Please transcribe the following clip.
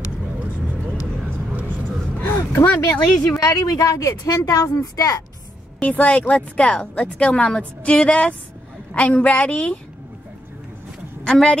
Come on, Bentley, is you ready? We got to get 10,000 steps. He's like, let's go. Let's go, Mom. Let's do this. I'm ready. I'm ready.